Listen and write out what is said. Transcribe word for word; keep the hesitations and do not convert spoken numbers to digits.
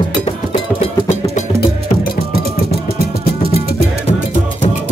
(no speech)